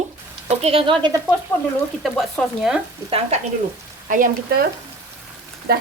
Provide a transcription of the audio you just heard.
Okey kawan-kawan, kita postpone dulu. Kita buat sosnya. Kita angkat ni dulu. Ayam kita dah.